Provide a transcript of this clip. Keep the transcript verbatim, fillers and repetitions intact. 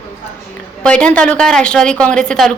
पैठण तालुका राष्ट्रवादी काँग्रेसचे तालुका.